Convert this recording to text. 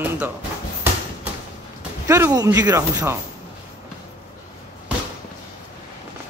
않는다. 때리고 움직이라 항상.